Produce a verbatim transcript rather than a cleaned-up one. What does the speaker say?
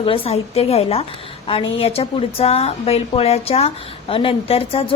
सगळं साहित्य घ्यायला. आणि याच्या पुढचा बैलपोळ्याच्या नंतरचा जो.